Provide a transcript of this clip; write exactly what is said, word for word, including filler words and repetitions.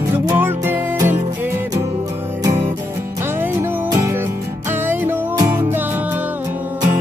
The world didn't end. Why didn't I know that I know now?